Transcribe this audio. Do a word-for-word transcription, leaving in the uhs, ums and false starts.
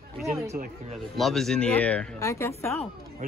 We did it to like three other people. Love is in the air. I guess so.